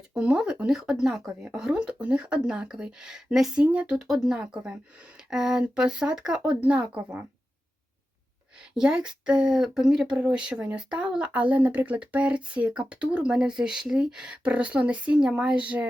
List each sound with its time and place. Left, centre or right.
0.1 s speech: centre
4.0 s speech: centre
8.7 s speech: centre